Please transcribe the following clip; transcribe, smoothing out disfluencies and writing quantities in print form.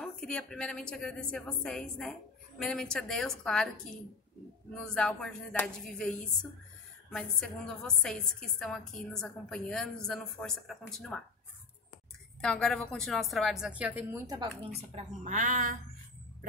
Eu queria primeiramente agradecer a vocês, né? Primeiramente a Deus, claro, que nos dá a oportunidade de viver isso, mas segundo a vocês que estão aqui nos acompanhando, nos dando força para continuar. Então agora eu vou continuar os trabalhos aqui, ó, tem muita bagunça para arrumar,